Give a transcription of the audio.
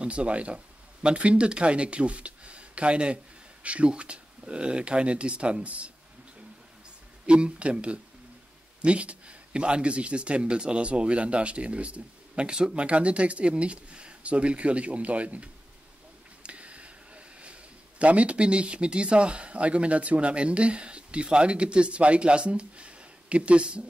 Und so weiter. Man findet keine Kluft, keine Schlucht, keine Distanz im Tempel. Nicht im Angesicht des Tempels oder so, wie dann da stehen müsste. Man kann den Text eben nicht so willkürlich umdeuten. Damit bin ich mit dieser Argumentation am Ende. Die Frage, gibt es zwei Klassen? Gibt es